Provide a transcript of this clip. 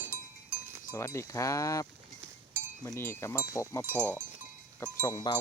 สวัสดีครับ มื้อนี้ก็มาพบมาพ้อกับช่องบ่าว